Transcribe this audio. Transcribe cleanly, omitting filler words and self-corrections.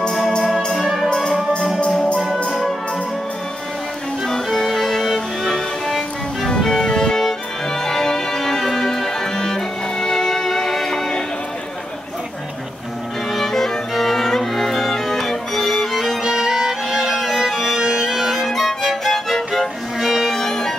(no speech)